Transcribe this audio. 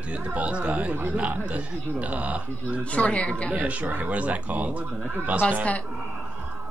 Dude, the bald guy, or not the Short-haired guy. Yeah, short hair. What is that called? Buzz cut.